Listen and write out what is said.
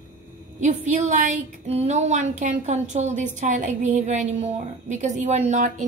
You feel like no one can control this childlike behavior anymore because you are not in